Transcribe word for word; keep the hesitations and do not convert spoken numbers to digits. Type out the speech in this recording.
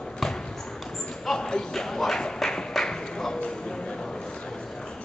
哎呀！